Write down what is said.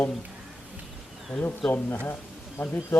ม เป็นรูปกลมนะฮะวันที่กล